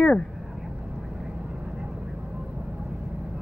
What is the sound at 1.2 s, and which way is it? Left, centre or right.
Vehicle, centre.